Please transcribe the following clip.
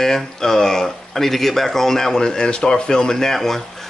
Man, I need to get back on that one and start filming that one.